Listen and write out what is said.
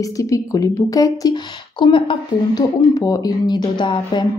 Questi piccoli buchetti come appunto un po' il nido d'ape.